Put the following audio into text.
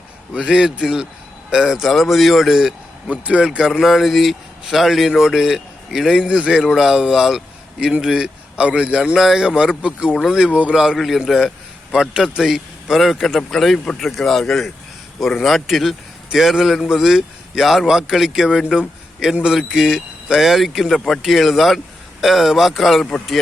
விஷயத்தில் தளபதியோடு முத்துவேல் கருணாநிதி ஸ்டாலினோடு இணைந்து செயல்படாததால் இன்று அவர்கள் ஜனநாயக மறுப்புக்கு உணர்ந்து போகிறார்கள் என்ற பட்டத்தை பெற கடமைப்பட்டிருக்கிறார்கள். ஒரு நாட்டில் தேர்தல் என்பது யார் வாக்களிக்க வேண்டும் என்பதற்கு தயாரிக்கின்ற பட்டியல்தான் வாக்காளர் பட்டியல்.